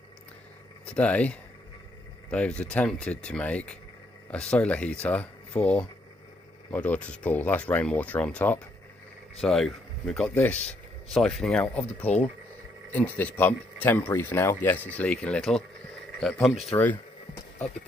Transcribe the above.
Today, Dave's attempted to make a solar heater for my daughter's pool. That's rainwater on top. So we've got this siphoning out of the pool into this pump, temporary for now. Yes, it's leaking a little. So it pumps through up the